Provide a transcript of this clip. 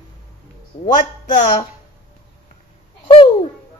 What the? Who?